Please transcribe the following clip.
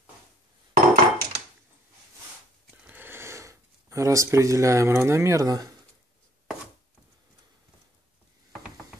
Распределяем равномерно.